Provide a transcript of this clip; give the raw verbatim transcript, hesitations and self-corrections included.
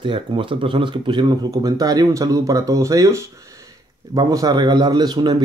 Como estas personas que pusieron su comentario, un saludo para todos ellos. Vamos a regalarles una